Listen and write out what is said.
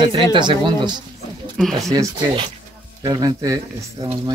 De 30 segundos. Así es que realmente estamos muy